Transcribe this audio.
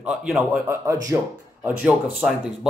You know, a joke of signing things.